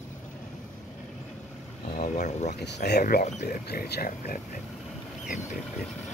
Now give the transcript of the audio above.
What a ruckus.